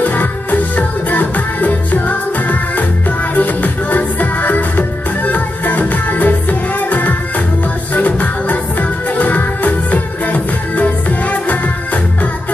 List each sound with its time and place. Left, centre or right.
0.0 s music: left